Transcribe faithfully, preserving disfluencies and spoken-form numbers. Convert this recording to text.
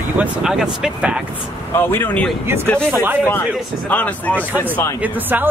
You want some, I got spit facts. Oh, we don't need it. It's called saliva too. This is Honestly, this is fine. It's the salad.